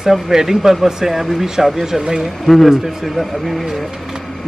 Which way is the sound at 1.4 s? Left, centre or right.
Centre.